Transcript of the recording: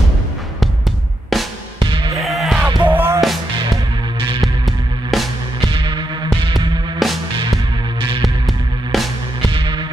Yeah, boy!